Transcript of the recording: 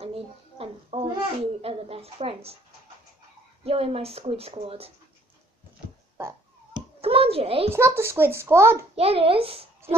I mean, and all three other best friends. You're in my squid squad. But come on, Jay. It's not the squid squad. Yeah, it is.